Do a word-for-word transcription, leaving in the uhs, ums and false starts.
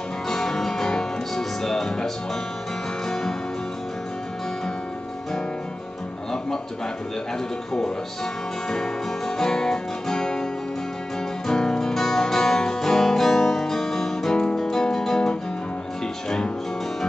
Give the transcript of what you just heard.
And this is uh, the best one. And I've mucked about with it, added a chorus. And a key change.